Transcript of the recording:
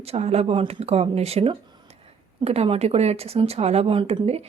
చాలా బాగుంటుంది కాంబినేషను. ఇంకా టమాటా కూడా యాడ్ చేసుకుని చాలా బాగుంటుంది.